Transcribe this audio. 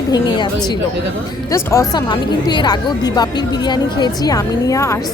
ভেঙে যাচ্ছিল। Just awesome. আমি কিন্তু এর আগেও দিবাপির বিরিয়ানি খেয়েছি, আমিনিয়া আর।